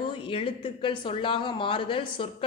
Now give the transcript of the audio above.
எழுத்துக்கள் சொல்லாக மாறுதல், சொற்கள்.